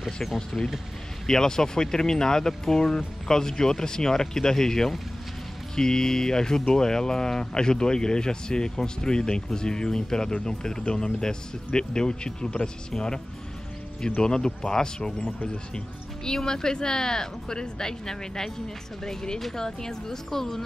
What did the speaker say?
Para ser construída. E ela só foi terminada por causa de outra senhora aqui da região que ajudou a igreja a ser construída. Inclusive o imperador Dom Pedro deu o nome dessa, deu o título para essa senhora de Dona do Paço, alguma coisa assim. E uma coisa, uma curiosidade, na verdade, né, sobre a igreja, é que ela tem as duas colunas.